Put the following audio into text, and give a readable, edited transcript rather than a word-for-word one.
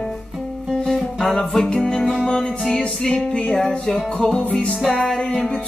I love waking in the morning to your sleepy eyes, your coffee sliding in between.